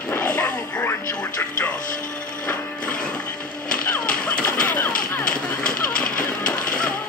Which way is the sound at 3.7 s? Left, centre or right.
Centre.